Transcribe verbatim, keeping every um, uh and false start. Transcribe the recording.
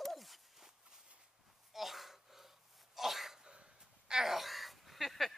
Oh. Oh. Ow.